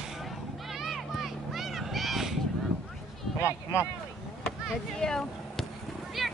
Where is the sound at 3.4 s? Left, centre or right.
Left.